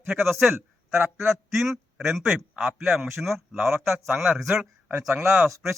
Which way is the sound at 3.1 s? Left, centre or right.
Centre.